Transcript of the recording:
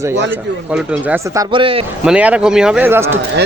আচ্ছা, কোয়ালিটি অনুযায়ী। আচ্ছা, তারপরে মানে এরকমই হবে জাস্ট।